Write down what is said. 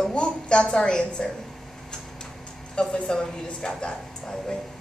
Whoop, that's our answer. Hopefully some of you just got that, by the way.